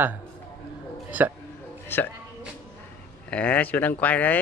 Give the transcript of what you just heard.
Sợ, sợ. Ê, chú đang quay đấy.